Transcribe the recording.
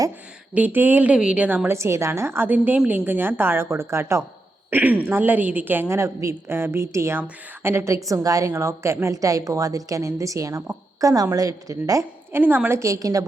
Detailed video നമ്മൾ ചെയ്താണ്. അതിന്റെയും link ഞാൻ താഴെ കൊടുക്കാം കേട്ടോ. നല്ല രീതിക്ക് എങ്ങനെ ബീറ്റ് ചെയ്യാം, അതിന്റെ ട്രിക്സും കാര്യങ്ങളൊക്കെ മെൽറ്റായി പോവാതിരിക്കാൻ എന്ത് ചെയ്യണം ഒക്കെ നമ്മൾ ഇട്ടിട്ടുണ്ട്. ഇനി നമ്മൾ കേക്കിന്റെ